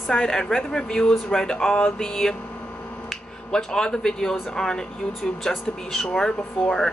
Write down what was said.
I read the reviews, watch all the videos on YouTube just to be sure before